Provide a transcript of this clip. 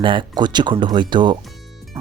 ಕೊಚ್ಚಿಕೊಂಡು ಹೋಯಿತು.